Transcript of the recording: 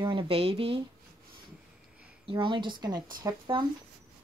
Doing a baby, you're only just going to tip them.